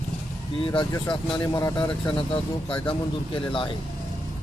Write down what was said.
की राज्य शासनाने मराठा आरक्षणाचा जो कायदा मंजूर केलेला आहे.